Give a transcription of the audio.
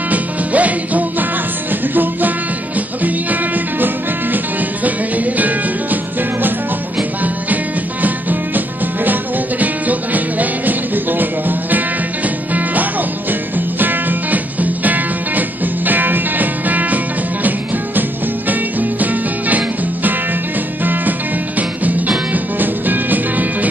Well, you come to my house, you couldn't come in. I mean, the baby gonna make you friends. Okay, tell me what's on your mind. You got me walking and talking and laughing and people crying. Rock on.